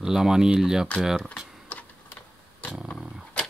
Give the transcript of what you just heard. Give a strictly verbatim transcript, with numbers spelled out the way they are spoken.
La maniglia per uh,